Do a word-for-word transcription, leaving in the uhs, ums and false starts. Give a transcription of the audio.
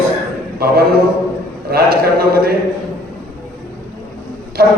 बाबांनो, राजकारणामध्ये फक्त.